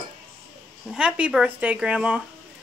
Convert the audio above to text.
And happy birthday, Grandma.